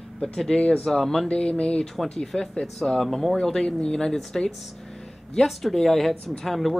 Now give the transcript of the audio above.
But today is Monday, May 25th. It's Memorial Day in the United States. Yesterday I had some time to work.